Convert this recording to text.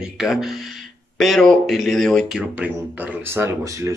Pero el día de hoy quiero preguntarles algo, si les